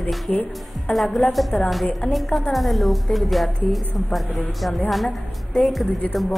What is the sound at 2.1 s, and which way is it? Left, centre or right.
A woman's voice, centre.